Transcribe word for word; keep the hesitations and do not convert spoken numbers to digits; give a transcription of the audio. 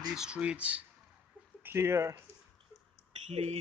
These streets clear, clean.